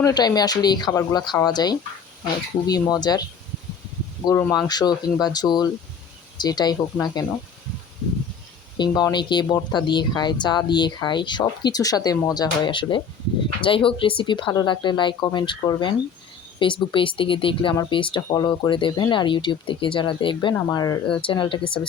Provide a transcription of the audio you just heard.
কোনো টাইমে আসলে এই খাবারগুলো খাওয়া যায়, খুবই মজার। গরুর মাংস কিংবা ঝোল যেটাই হোক না কেন, কিংবা অনেকে ভর্তা দিয়ে খায়, চা দিয়ে খায়, সব কিছুর সাথে মজা হয় আসলে। যাই হোক, রেসিপি ভালো লাগলে লাইক কমেন্ট করবেন। ফেসবুক পেজ থেকে দেখলে আমার পেজটা ফলো করে দেবেন, আর ইউটিউব থেকে যারা দেখবেন আমার চ্যানেলটাকে।